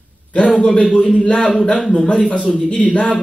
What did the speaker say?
Karamokooɓe goo inni laaɓuɗan no mari façonji ɗiɗi.